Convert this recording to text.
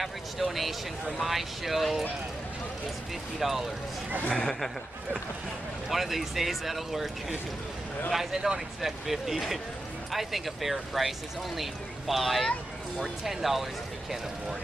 Average donation for my show is $50. One of these days that'll work. Guys, I don't expect 50. I think a fair price is only $5 or $10 if you can afford it.